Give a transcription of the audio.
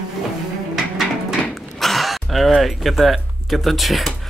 All right, get that, get the chair.